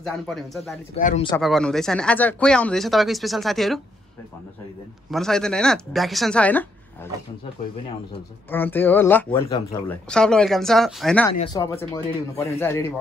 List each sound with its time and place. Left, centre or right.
0.0 s speech: centre
0.9 s speech: left
1.3 s speech: centre
5.1 s speech: centre
8.5 s speech: centre
11.3 s speech: centre